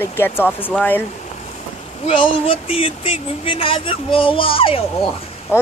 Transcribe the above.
Gets off his line. Well, what do you think? We've been at this for a while.